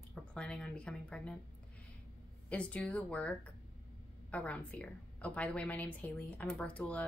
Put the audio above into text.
Or planning on becoming pregnant, is do the work around fear. Oh, by the way, my name's Haylei. I'm a birth doula.